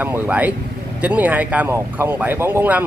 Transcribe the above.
17 92K1 07445.